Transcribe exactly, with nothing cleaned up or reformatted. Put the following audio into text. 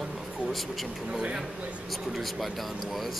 Of course, which I'm promoting. It's produced by Don Was.